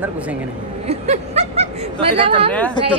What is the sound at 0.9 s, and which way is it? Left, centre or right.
Speech, right.